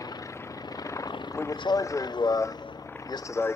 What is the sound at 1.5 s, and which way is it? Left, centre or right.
Speech, left.